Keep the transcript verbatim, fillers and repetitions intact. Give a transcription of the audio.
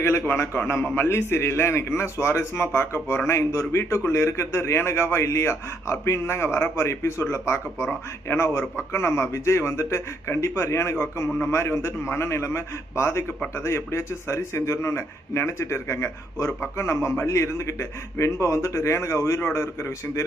நேயர்களுக்கு வணக்கம். நம்ம மல்லி சீரியலில் எனக்கு என்ன சுவாரஸ்யமாக பார்க்க போகிறோன்னா, இந்த ஒரு வீட்டுக்குள்ளே இருக்கிறது ரேணுகாவா இல்லையா அப்படின்னு தாங்க வரப்போகிற எபிசோடில் பார்க்க போகிறோம். ஏன்னா ஒரு பக்கம் நம்ம விஜய் வந்துட்டு கண்டிப்பாக ரேணுகாவுக்கு முன்ன மாதிரி வந்துட்டு மனநிலைமை பாதிக்கப்பட்டதை எப்படியாச்சும் சரி செஞ்சிடணும்னு நினச்சிட்டு இருக்காங்க. ஒரு பக்கம் நம்ம மல்லி இருந்துக்கிட்டு வெண்பா வந்துட்டு ரேணுகா உயிரோடு இருக்கிற விஷயம்.